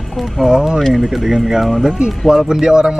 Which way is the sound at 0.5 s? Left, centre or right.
Right.